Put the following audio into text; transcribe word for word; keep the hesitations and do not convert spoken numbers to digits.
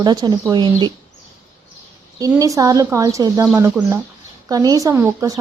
కూడా చనిపోయింది. ఇన్నిసార్లు కాల్ చేద్దాం అనుకున్నా, కనీసం ఒక్కసారి.